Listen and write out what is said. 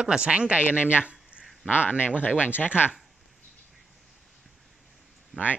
Rất là sáng cây anh em nha. Đó, anh em có thể quan sát ha. Đấy.